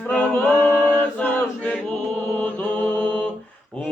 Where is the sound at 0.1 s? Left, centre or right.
Left.